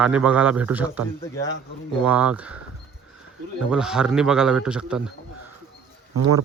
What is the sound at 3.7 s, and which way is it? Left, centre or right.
Speech, centre.